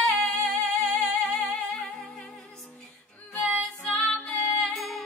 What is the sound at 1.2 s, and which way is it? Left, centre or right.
Music, left.